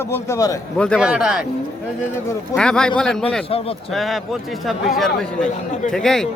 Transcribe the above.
বলতে পারে। বলতে পারে। হ্যাঁ ভাই, বলেন বলেন। সর্বোচ্চ। হ্যাঁ, 25-26, আর বেশি নাই। ঠিকই।